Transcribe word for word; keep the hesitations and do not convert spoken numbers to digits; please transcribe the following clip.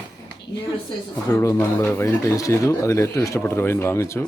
Mira says it's അപ്പോൾ ഇവിടെ നമ്മൾ വൈൻ ടേസ്റ്റ് ചെയ്തു. അതിലേറ്റവും ഇഷ്ടപ്പെട്ടൊരു വൈൻ വാങ്ങിച്ചു.